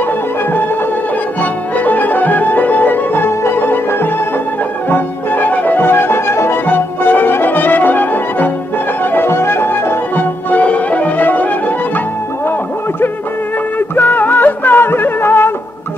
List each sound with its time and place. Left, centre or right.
1.4 s music: left
13.7 s music: left